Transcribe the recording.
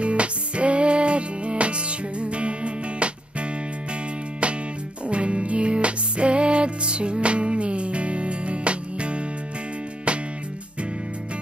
You said is true. When you said to me.